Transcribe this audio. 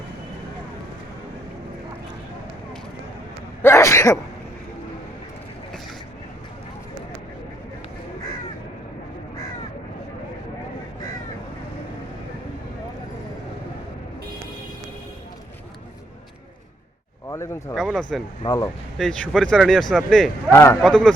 ওয়ালাইকুম সালাম। কেমন আছেন? ভালো। এই সুপারি চারা নিয়ে আসছেন আপনি? হ্যাঁ। কতগুলো?